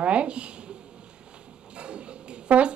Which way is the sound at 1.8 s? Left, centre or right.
Right.